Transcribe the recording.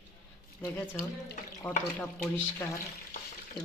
দেখেছো কতটা পরিষ্কার।